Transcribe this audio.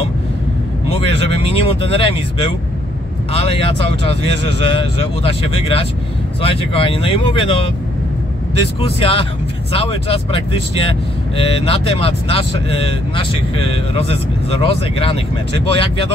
Mówię, żeby minimum ten remis był, ale ja cały czas wierzę, że uda się wygrać. Słuchajcie, kochani, no i mówię, no dyskusja cały czas praktycznie na temat naszych rozegranych meczy, bo jak wiadomo,